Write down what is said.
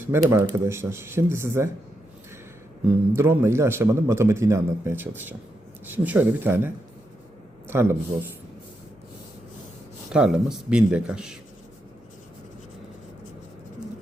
Merhaba arkadaşlar. Şimdi size drone ile ilaçlamanın matematiğini anlatmaya çalışacağım. Şimdi şöyle bir tane tarlamız olsun. Tarlamız 1000 dekar.